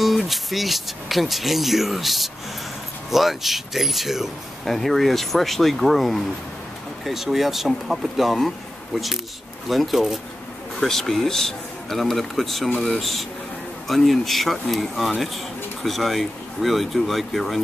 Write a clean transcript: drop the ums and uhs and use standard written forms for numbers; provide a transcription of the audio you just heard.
Huge feast continues. Lunch, day two. And here he is, freshly groomed. Okay, so we have some papadum, which is lentil crispies, and I'm going to put some of this onion chutney on it, because I really do like their onion.